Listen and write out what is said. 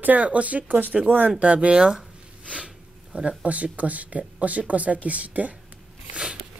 ちゃん、おしっこしてご飯食べよう。ほら、おしっこして。おしっこ先して。